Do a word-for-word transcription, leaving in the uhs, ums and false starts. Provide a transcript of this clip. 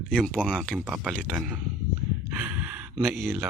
Yun po ang aking papalitan na ilaw.